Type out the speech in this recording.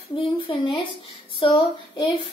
Been finished. So if